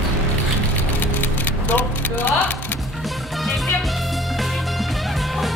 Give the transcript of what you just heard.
Được. Được. Tiếp.